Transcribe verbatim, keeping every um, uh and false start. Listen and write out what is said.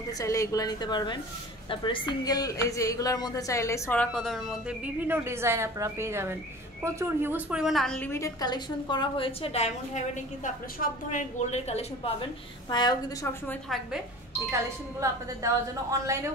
চাইলে এগুলো নিতে পারবেন। তারপরে সিঙ্গেল এই যে এগুলোর মধ্যে চাইলে সরা কদমের মধ্যে বিভিন্ন ডিজাইন আপনারা পেয়ে যাবেন। প্রচুর হিউজ পরিমাণ আনলিমিটেড কালেকশন করা হয়েছে। ডায়মন্ড হ্যাভেনে কিন্তু আপনারা সব ধরনের গোল্ডের কালেকশন পাবেন। ভাইয়াও কিন্তু সবসময় থাকবে এই কালেকশনগুলো আপনাদের দেওয়ার জন্য। অনলাইনেও।